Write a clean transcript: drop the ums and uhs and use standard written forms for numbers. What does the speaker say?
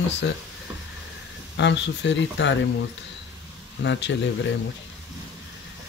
Însă am suferit tare mult în acele vremuri.